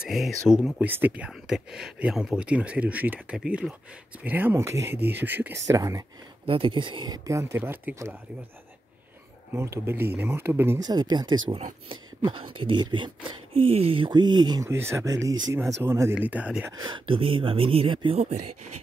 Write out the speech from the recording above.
Sono queste piante. Vediamo un pochettino se riuscite a capirlo. Speriamo che di riuscire. Che strane. Guardate che piante particolari, guardate. Molto belline, molto belline. Chissà che piante sono. Ma che dirvi, qui in questa bellissima zona dell'Italia doveva venire a piovere.